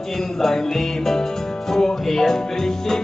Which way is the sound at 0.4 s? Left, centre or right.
Centre.